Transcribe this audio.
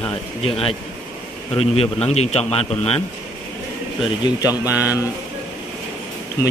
ហើយយើងអាចរុញវាប៉ុណ្ណឹងយើងចង់បានប៉ុន្មានពេលយើងចង់បាន។